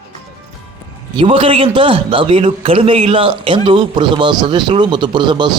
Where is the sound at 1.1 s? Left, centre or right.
Centre.